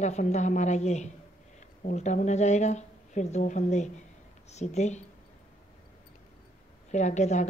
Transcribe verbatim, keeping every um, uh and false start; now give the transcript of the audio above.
पहला फंदा हमारा ये उल्टा बुना जाएगा, फिर दो फंदे सीधे, फिर आगे धागा।